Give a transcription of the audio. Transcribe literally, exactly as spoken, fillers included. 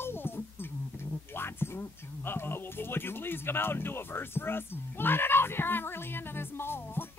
What? Uh, uh, would you please come out and do a verse for us? Well, I don't know, dear. I'm really into this mole.